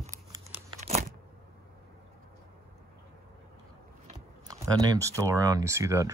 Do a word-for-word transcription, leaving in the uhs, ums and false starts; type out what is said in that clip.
That name's still around. You see that